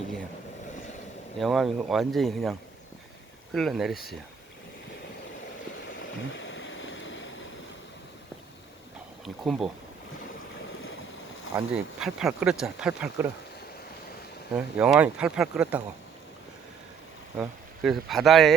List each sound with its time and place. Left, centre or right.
1.4 s speech: centre
6.0 s a sound: left
9.2 s speech: centre
11.5 s speech: centre
14.5 s speech: centre
17.3 s speech: centre